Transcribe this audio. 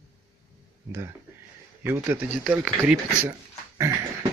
Да. И вот эта деталька крепится.